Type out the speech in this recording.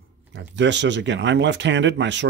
Now this is, again, I'm left-handed. My